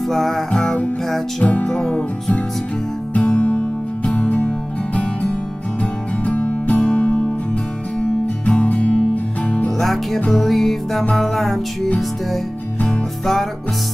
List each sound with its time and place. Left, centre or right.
0.0 s music: centre
3.2 s music: left
8.5 s music: left
9.7 s music: centre